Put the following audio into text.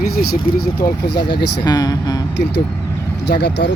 Bridge হয়েছে, ব্রিজে তো অল্প জায়গা গেছে। হ্যাঁ হ্যাঁ, কিন্তু জায়গা তো আরো।